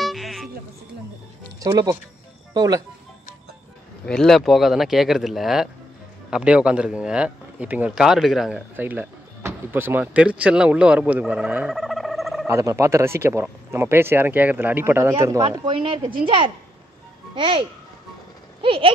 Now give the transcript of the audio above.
சரி உள்ள போ, போ உள்ள. வெளில போகாதன்னா கேட்கறது இல்லை, அப்படியே உட்காந்துருக்குங்க. இப்போ இங்கே ஒரு கார் எடுக்கிறாங்க சைடில். இப்போ சும்மா தெரிச்சல்லாம் உள்ளே வரப்போகுது பாருங்க. அதை நம்ம பார்த்து ரசிக்க போகிறோம். நம்ம பேச்ச யாரும் கேட்கறதில்ல, அடிப்பட்டால் தான் திருந்துவாங்க. போயினே இருக்கு. ஜிஞ்சர், ஏய் ஏய்.